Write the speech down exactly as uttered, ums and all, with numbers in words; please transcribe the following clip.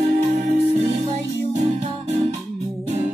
Слива и луна.